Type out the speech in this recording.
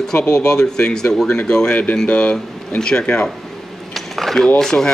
A couple of other things that we're going to go ahead and check out. You'll also have